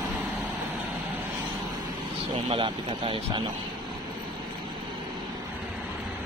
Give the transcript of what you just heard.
So malapit na tayo sa ano.